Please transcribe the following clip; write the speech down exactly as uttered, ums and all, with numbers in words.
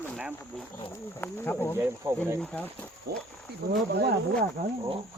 น้ำครับลุง ครับผม เข้าไปเลย ครับ เออผมว่าผมว่ากัน